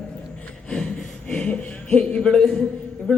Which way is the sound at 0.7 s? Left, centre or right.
Centre.